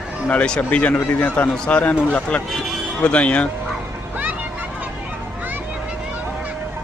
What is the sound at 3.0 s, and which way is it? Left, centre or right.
Speech, centre.